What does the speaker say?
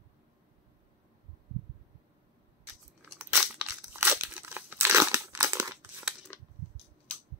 (no speech)